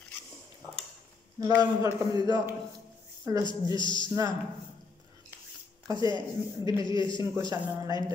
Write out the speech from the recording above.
Nag-almusal kami dito, alas 10 na. Kasi ginigising ko siya ng 9.